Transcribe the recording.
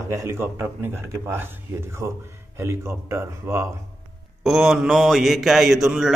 आ गया हेलीकॉप्टर अपने घर के पास। ये देखो हेलीकॉप्टर, वाह। ओ नो, ये क्या है? ये दोनों।